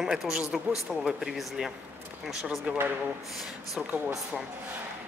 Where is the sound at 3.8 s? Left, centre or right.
Centre.